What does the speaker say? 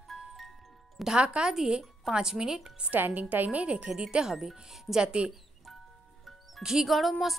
ঢাকা দিয়ে 5 minute standing টাইমে রেখে দিতে হবে, যাতে ঘি গরম মশলা।